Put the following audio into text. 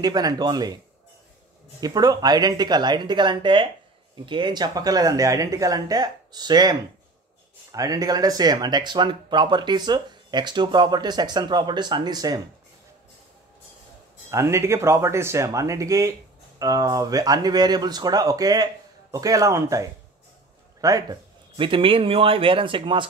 Independent only. ఇప్పుడు identical, identical అంటే ఇంకేం చెప్పక్కర్లేదండి. ఐడెంటికల్ అంటే సేమ్, ఐడెంటికల్ అంటే సేమ్ అంటే X1 properties, X2 properties, xn properties అన్నీ సేమ్, అన్నిటికీ ప్రాపర్టీస్ సేమ్, అన్నిటికీ అన్ని వేరియబుల్స్ కూడా ఒకేలా ఉంటాయి, right? With mean mu I, variance sigma.